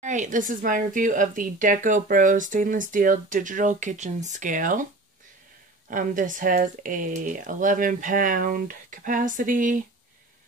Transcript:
Alright, this is my review of the DEKOPRO Stainless Steel Digital Kitchen Scale. This has a 11-pound capacity.